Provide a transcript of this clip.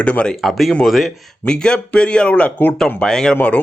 விடுமுறை அப்படிங்கும்போது மிகப்பெரிய அளவில் கூட்டம் பயங்கரமாக வரும்.